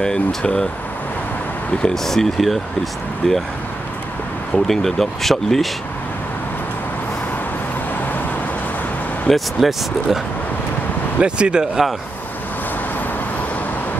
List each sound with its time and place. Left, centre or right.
0.0 s speech: centre
1.8 s speech: centre
4.6 s speech: centre
9.3 s speech: centre
11.1 s speech: right